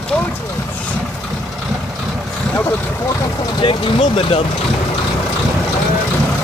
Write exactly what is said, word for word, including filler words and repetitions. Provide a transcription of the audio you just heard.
Check die modder dan.